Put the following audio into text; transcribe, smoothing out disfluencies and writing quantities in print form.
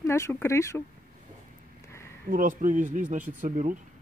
Нашу крышу. Ну, раз привезли, значит, соберут.